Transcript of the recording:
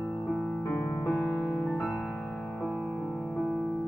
(no speech)